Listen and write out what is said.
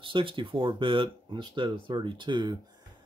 64-bit instead of 32.